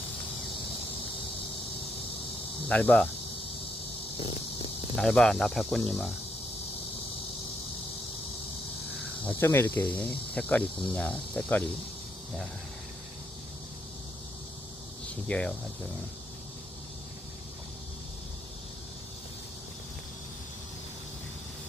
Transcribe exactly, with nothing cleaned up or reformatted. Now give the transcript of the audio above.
날봐, 날봐, 나팔꽃님아. 어쩌면 이렇게 색깔이 곱냐, 색깔이. 야, 지겨요, 아주.